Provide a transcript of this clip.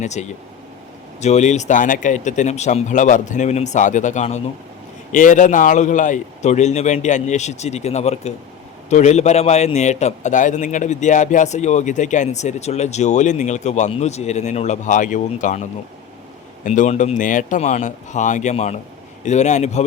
ചെയ്യും. ജോലിയിൽ സ്ഥാനക്കയറ്റത്തിനും ശമ്പള വർധനവിനും സാധ്യത കാണുന്നു. ഏറെ നാളുകളായി തൊഴിലിനു വേണ്ടി അന്വേഷിച്ചിരിക്കുന്നവർക്ക് തൊഴിൽപരമായ നേട്ടം, അതായത് നിങ്ങളുടെ വിദ്യാഭ്യാസ യോഗ്യതയ്ക്ക് അനുസരിച്ചുള്ള ജോലി നിങ്ങൾക്ക് വന്നു ചേരുന്നതിനുള്ള ഭാഗ്യവും കാണുന്നു. എന്തുകൊണ്ടും നേട്ടമാണ്, ഭാഗ്യമാണ്. ഇതുവരെ.